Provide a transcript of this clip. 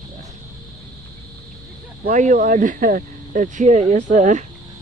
Why you are the chair is.